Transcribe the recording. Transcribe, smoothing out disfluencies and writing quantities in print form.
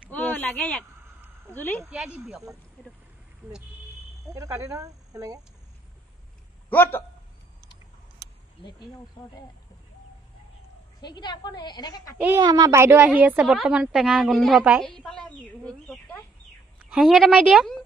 অ, লাগে ইয়াক। জুলি। এইটো কাটি ধৰ সেনেকে। এই আমাৰ বাইদেউ আহি আছে বৰ্তমান, টেঙা গোন্ধ পাই। হাঁহি এটা মাৰি দিয়া।